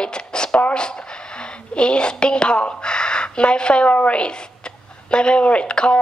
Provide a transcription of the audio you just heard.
Sport is ping pong. My favorite color.